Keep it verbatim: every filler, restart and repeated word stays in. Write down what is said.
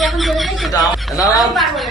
এখন চলে যাই। না। আমি পারবো না।